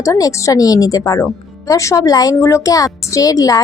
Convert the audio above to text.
Extra নিয়ে নিতে পারো। এবার সব লাইনগুলোকে স্ট্রেট লাইন।